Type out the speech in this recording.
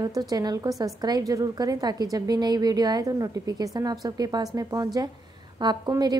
हो तो चैनल को सब्सक्राइब जरूर करें ताकि जब भी नई वीडियो आए तो नोटिफिकेशन आप सबके पास में पहुंच जाए। आपको मेरी।